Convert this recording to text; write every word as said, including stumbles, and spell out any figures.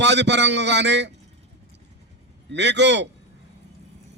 ఉపాధి పరంగా కానీ మీకు.